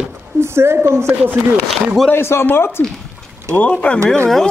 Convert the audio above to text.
Não sei como você conseguiu. Segura aí sua moto. Opa, é meu, né?